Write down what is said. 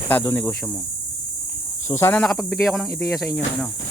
Tado negosyo mo. So sana nakapagbigay ako ng ideya sa inyo ano.